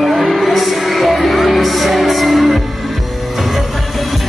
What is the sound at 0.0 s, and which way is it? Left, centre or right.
Music, centre.